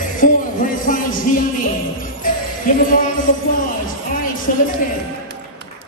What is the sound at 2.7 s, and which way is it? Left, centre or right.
Speech, left.